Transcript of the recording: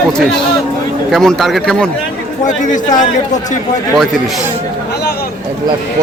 25। কেমন টার্গেট কেমন? 35 টার্গেট করছি। 35। 1 লাখ।